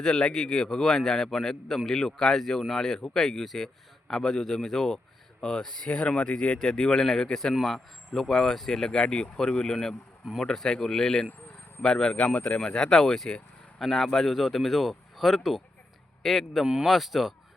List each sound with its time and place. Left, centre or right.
0.0 s speech: centre
5.9 s speech: left
6.6 s speech: centre
12.1 s speech: left
12.5 s speech: left; by 17.3 s centre